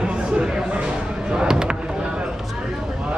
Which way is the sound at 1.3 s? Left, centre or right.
Centre.